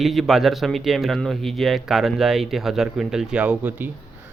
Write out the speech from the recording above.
पहिली जी बाजार समिती आहे मित्रांनो, ही जी आहे कारंजा आहे. इथे 1000 क्विंटलची आवक होती.